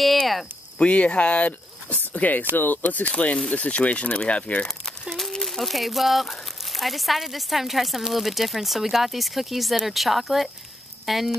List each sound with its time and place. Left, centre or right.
0.0 s a sound: centre
0.7 s speech: left
5.3 s speech: centre